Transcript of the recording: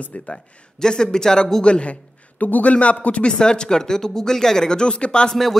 देता है। जैसे बेचारा गूगल है, तो गूगल में आप कुछ भी सर्च करते हो तो गूगल क्या करेगा, जो उसके पास में।